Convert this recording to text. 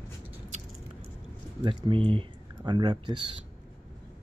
Let me unwrap this.